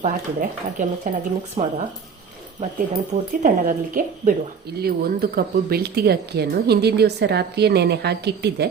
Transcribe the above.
ಹಾಕಿದರೆ ಹಾಗೆ ಒಮ್ಮೆ ಚೆನ್ನಾಗಿ ಮಿಕ್ಸ್ ಮಾಡುವ. ಮತ್ತು ಇದನ್ನು ಪೂರ್ತಿ ತಣ್ಣಗಾಗಲಿಕ್ಕೆ ಬಿಡುವ. ಇಲ್ಲಿ 1 ಕಪ್ಪು ಬೆಳ್ತಿಗೆ ಅಕ್ಕಿಯನ್ನು ಹಿಂದಿನ ದಿವಸ ರಾತ್ರಿಯೇ ನೆನೆ ಹಾಕಿಟ್ಟಿದ್ದೆ.